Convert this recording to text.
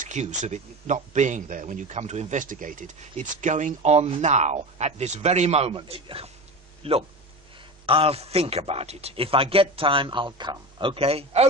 Excuse of it not being there when you come to investigate it. It's going on now, at this very moment. Look, I'll think about it. If I get time, I'll come, okay?